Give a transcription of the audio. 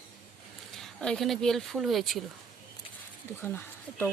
আর এখানে বেল ফুল হয়েছিল দুখানা।